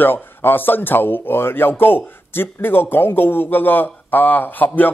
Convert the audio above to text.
啊，薪酬又高，接呢個廣告嗰個合約。